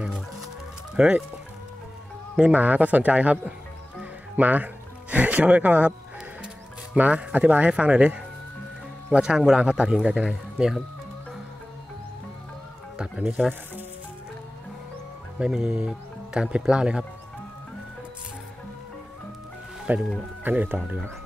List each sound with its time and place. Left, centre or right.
0.9 s speech: centre
2.3 s a man's voice: right
4.0 s music: right
5.1 s a man's voice: right
7.0 s a man's voice: right
12.9 s music: centre
15.3 s speech: centre
19.9 s a man's voice: right